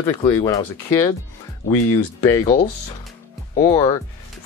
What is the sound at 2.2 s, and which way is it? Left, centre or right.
Speech, centre.